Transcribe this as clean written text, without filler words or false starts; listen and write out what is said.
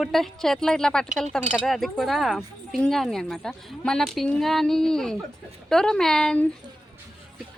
బుట్ట చేతిలో ఇట్లా పట్టుకెళ్తాం కదా, అది కూడా పింగాణి అనమాట. మన పింగాణి డోరేమాన్.